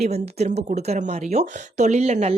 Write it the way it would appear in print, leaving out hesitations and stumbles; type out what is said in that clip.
வந்து திரும்ப கொடுக்குற மாதிரியும் தொழிலில் நல்ல.